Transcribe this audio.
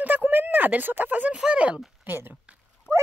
Não tá comendo nada, ele só tá fazendo farelo, Pedro.